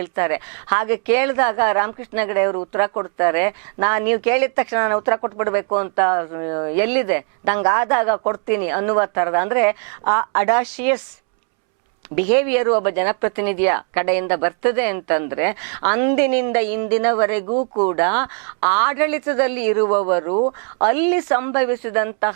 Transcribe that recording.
ಕೇಳ್ತಾರೆ. ಹಾಗೆ ಕೇಳಿದಾಗ ರಾಮಕೃಷ್ಣ ಹೆಗಡೆ ಅವರು ಉತ್ತರ ಕೊಡ್ತಾರೆ, ನೀವು ಕೇಳಿದ ತಕ್ಷಣ ನಾನು ಉತ್ತರ ಕೊಟ್ಬಿಡ್ಬೇಕು ಅಂತ ಎಲ್ಲಿದೆ, ನಂಗಾದಾಗ ಕೊಡ್ತೀನಿ ಅನ್ನುವ ಥರದ, ಅಂದರೆ ಆ ಅಡಾಷಿಯಸ್ ಬಿಹೇವಿಯರು ಒಬ್ಬ ಜನಪ್ರತಿನಿಧಿಯ ಕಡೆಯಿಂದ ಬರ್ತದೆ ಅಂತಂದರೆ, ಅಂದಿನಿಂದ ಇಂದಿನವರೆಗೂ ಕೂಡ ಆಡಳಿತದಲ್ಲಿ ಇರುವವರು ಅಲ್ಲಿ ಸಂಭವಿಸಿದಂತಹ.